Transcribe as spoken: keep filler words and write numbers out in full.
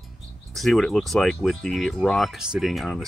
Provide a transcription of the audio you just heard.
See what it looks like with the rock sitting on the